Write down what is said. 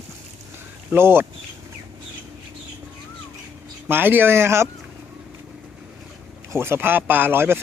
โลด หมายเดียวเองครับ โหสภาพปลา100%